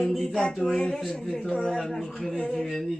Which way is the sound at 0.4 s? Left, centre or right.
Centre.